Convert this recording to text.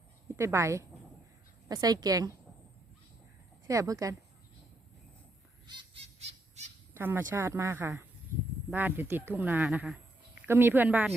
มีแต่ใบ ไปใส่แกง แซ่บเพื่อกัน ธรรมชาติมากค่ะ บ้านอยู่ติดทุ่งนานะคะ ก็มีเพื่อนบ้านอยู่